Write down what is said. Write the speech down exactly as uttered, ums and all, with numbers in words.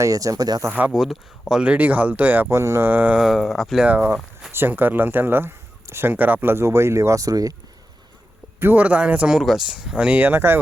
याच्यामध्ये आता हा बोध ऑलरेडी घालतोय आपण अं, आपल्या शंकरला आणि त्यांना. शंकर आपला जो बैल आहे, वासरू आहे, प्युअर दाण्याचा मुरघास. आणि यांना काय.